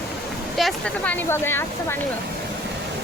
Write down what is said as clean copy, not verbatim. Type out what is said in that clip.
टेस्टचं पाणी बघ आणि आजचं पाणी बघ.